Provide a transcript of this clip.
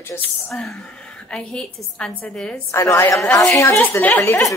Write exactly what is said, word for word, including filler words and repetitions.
Just I hate to answer this. I know, I, I'm asking her just deliberately because we